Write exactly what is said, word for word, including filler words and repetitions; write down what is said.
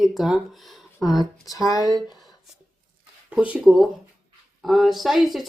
그러니까 아, 잘 보시고 아, 사이즈.